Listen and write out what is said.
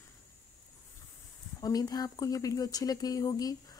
उम्मीद है आपको ये वीडियो अच्छी लग गई होगी।